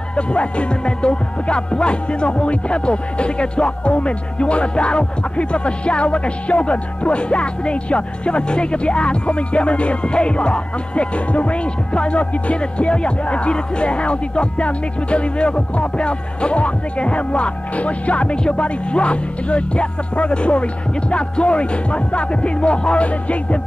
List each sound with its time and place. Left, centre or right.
0.1 s music: left